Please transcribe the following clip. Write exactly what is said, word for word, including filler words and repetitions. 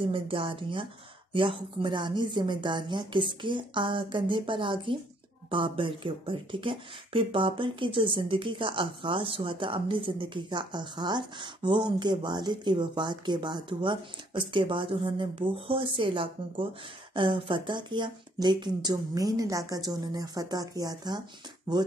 जिम्मेदारियाँ या हुक्मरानी जिम्मेदारियाँ किसके कंधे पर आ गई? बाबर के ऊपर, ठीक है। फिर बाबर की जो ज़िंदगी का आगाज़ हुआ था, अमली ज़िंदगी का आगाज़, वो उनके वालिद की वफ़ात के बाद हुआ। उसके बाद उन्होंने बहुत से इलाकों को फ़तह किया, लेकिन जो मेन इलाका जो उन्होंने फ़तह किया था वो।